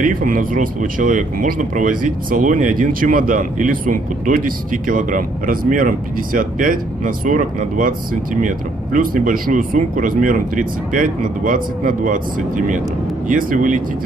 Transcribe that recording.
Тарифом на взрослого человека можно провозить в салоне один чемодан или сумку до 10 кг размером 55 на 40 на 20 сантиметров, плюс небольшую сумку размером 35 на 20 на 20 сантиметров. Если вы летите